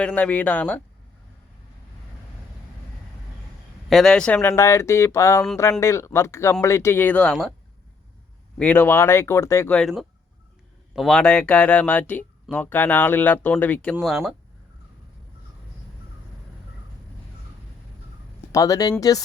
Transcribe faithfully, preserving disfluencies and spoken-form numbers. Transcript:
വരുന്ന വീടാണ്. ഏകദേശം രണ്ടായിരത്തി പന്ത്രണ്ടിൽ വർക്ക് കംപ്ലീറ്റ് ചെയ്തതാണ്. വീട് വാടകയ്ക്ക് കൊടുത്തേക്കുമായിരുന്നു. അപ്പോൾ വാടകക്കാരെ മാറ്റി, നോക്കാൻ ആളില്ലാത്തതുകൊണ്ട് വിൽക്കുന്നതാണ്. പതിനഞ്ച്.